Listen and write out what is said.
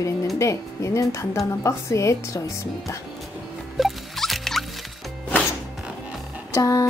했는데 얘는 단단한 박스에 들어있습니다. 짠!